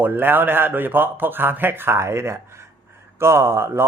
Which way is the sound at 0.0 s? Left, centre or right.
Right.